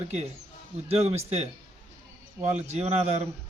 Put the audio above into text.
ఉద్యోగం ఇస్తే వాళ్ళ జీవనాధారం.